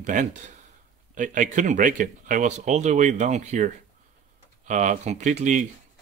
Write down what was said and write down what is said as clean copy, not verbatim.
Bent. I couldn't break it. I was all the way down here, completely.